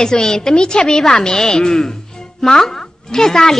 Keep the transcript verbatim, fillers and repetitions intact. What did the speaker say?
ဆိုရင်သမီးချက်ပေးပါမယ်။ မောင်ထည့်စား။